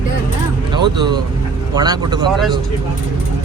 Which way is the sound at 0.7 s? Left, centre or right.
Centre.